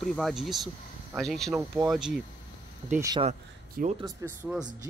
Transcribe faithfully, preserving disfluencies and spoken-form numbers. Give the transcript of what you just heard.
Privar disso, a gente não pode deixar que outras pessoas